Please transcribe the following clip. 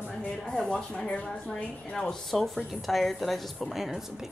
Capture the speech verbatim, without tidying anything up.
My head. I had washed my hair last night and I was so freaking tired that I just put my hair in some pig.